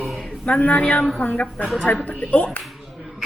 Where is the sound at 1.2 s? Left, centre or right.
Left.